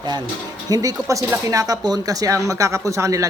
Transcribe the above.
Yan. Hindi ko pa sila kinakapon kasi ang magkakapon sa kanila.